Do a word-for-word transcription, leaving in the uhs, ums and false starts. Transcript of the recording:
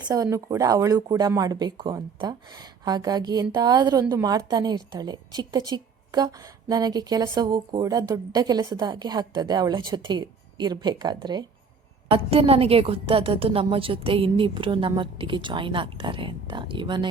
ಕೆಲಸವನ್ನು ಕೂಡ ಅವಳು ಕೂಡ ಮಾಡಬೇಕು ಅಂತ. ಹಾಗಾಗಿ ಎಂತಾದರೂ ಒಂದು ಮಾಡ್ತಾನೆ ಇರ್ತಾಳೆ. ಚಿಕ್ಕ ಚಿಕ್ಕ ನನಗೆ ಕೆಲಸವೂ ಕೂಡ ದೊಡ್ಡ ಕೆಲಸದ ಹಾಗೆ ಆಗ್ತದೆ ಅವಳ ಜೊತೆ ಇರಬೇಕಾದ್ರೆ. ಮತ್ತೆ ನನಗೆ ಗೊತ್ತಾದದ್ದು ನಮ್ಮ ಜೊತೆ ಇನ್ನಿಬ್ಬರು ನಮ್ಮೊಟ್ಟಿಗೆ ಜಾಯಿನ್ ಆಗ್ತಾರೆ ಅಂತ. ಇವನ.